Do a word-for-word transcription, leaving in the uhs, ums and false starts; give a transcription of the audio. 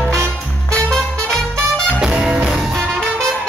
(no speech)